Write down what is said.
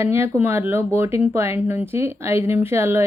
కన్యాకుమారిలో boating point నుంచి 5 నిమిషాల్లో.